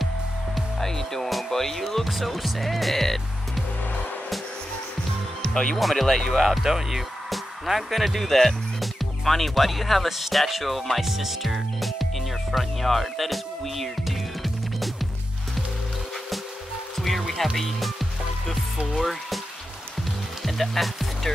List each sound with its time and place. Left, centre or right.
0.7 s music: centre
1.5 s speech: centre
2.0 s speech: centre
5.5 s speech: left
5.8 s speech: centre
6.0 s speech: centre
6.3 s speech: centre
8.3 s speech: centre
10.4 s speech: centre
11.0 s speech: centre
11.8 s music: centre
17.6 s speech: centre
20.4 s music: centre